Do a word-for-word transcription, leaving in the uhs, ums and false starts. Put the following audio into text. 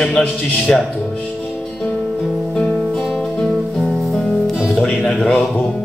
Ciemności światłość, w dolinę grobu.